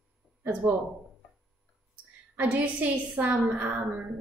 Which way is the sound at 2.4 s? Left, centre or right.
Right.